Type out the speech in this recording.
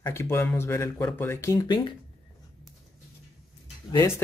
Aquí podemos ver el cuerpo de Kingpin. De este